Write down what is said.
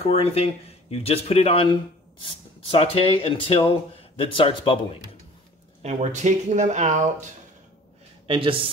Or anything. You just put it on saute until it starts bubbling. And we're taking them out and just